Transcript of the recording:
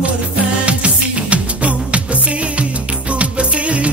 What a fantasy. Urvashi, Urvashi.